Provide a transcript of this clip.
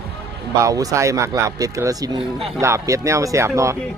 บ่าวผู้ชายมักลาบเป็ดกาฬสินธุ์ลาบเป็ดแนวแซ่บเนาะ